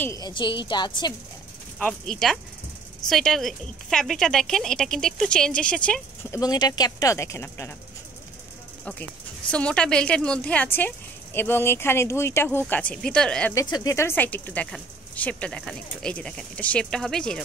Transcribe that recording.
যে ইটা আছে এটা, সো এটার ফ্যাব্রিকটা দেখেন, এটা কিন্তু একটু চেঞ্জ এসেছে এবং এটার ক্যাপটাও দেখেন আপনারা। ওকে, সো মোটা বেল্টের মধ্যে আছে এবং এখানে দুইটা হুক আছে। ভেতরের সাইড একটু দেখান, শেপটা দেখান একটু। এই যে দেখেন, এটা শেপটা হবে যে।